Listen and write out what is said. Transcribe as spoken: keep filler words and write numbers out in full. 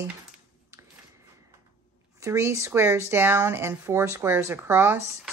Three squares down and four squares across.